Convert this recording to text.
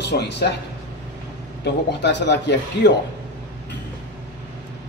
Certo? Então vou cortar essa daqui aqui, ó.